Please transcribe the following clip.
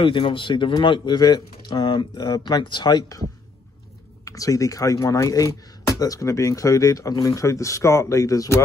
Including obviously the remote with it, blank tape, TDK 180, that's going to be included. I'm going to include the SCART lead as well.